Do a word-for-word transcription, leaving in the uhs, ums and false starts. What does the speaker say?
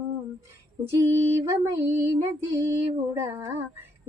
జీవమైన దేవుడా.